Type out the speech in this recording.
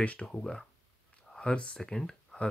होगा, हर सेकंड।